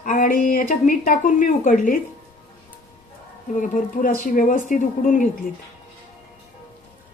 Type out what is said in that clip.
आणि याच्यात मीठ टाकून मी उकडलीत. हे बघा, भरपूर अशी व्यवस्थित उकडून घेतलीत.